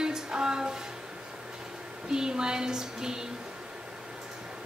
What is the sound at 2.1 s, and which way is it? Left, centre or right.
A woman's voice, centre.